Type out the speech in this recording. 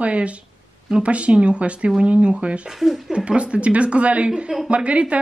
Ну, почти нюхаешь, ты его не нюхаешь. Ты просто тебе сказали, Маргарита.